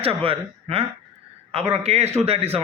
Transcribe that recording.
பாரு. அப்புறம் KS 237.